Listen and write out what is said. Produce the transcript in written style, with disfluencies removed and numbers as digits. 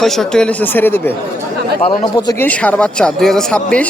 66 হলে সে ছেড়ে দেবে। পালন উপযোগী ষাঁড় বাচ্চা 2026।